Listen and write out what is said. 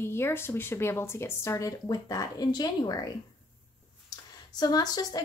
Year, so we should be able to get started with that in January. So that's just a